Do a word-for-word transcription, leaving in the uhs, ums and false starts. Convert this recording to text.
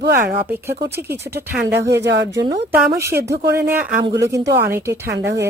আর অপেক্ষা করছি কিছুটা ঠান্ডা হয়ে যাওয়ার জন্য। তো আমার সেদ্ধ করে নেওয়া আমগুলো কিন্তু অনেকটাই ঠান্ডা হয়ে